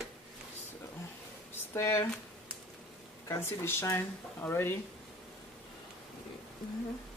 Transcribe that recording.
So stir. You can see the shine already.